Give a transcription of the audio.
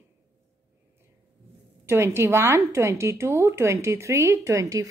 21, 22, 23, 24.